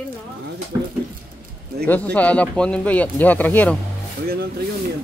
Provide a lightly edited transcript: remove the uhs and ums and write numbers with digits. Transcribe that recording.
Ah, sí, por eso. Eso ya la ponen, ve, ya la trajeron. Todavía no han traído ni el.